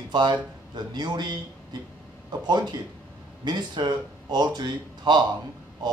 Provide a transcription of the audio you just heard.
Invite the newly appointed Minister Audrey Tang.